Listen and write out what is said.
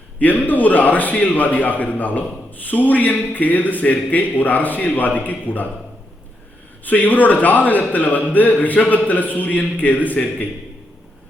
எந்த ஒரு அரசியல்வாதியாக இருந்தாலும் சூரியன் கேது சேர்க்கை ஒரு அரசியல்வாதிக்கு கூடாது. ஸோ இவரோட ஜாதகத்துல வந்து ரிஷபத்துல சூரியன் கேது சேர்க்கை.